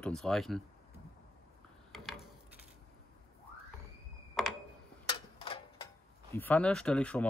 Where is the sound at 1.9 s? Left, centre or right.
Centre.